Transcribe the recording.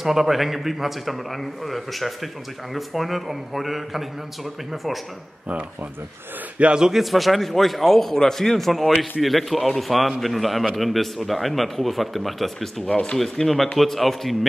Mal dabei hängen geblieben, hat sich damit beschäftigt und sich angefreundet und heute kann ich mir ein Zurück nicht mehr vorstellen. Ja, Wahnsinn. Ja, so geht's wahrscheinlich euch auch oder vielen von euch, die Elektroauto fahren. Wenn du da einmal drin bist oder einmal Probefahrt gemacht hast, bist du raus. So, jetzt gehen wir mal kurz auf die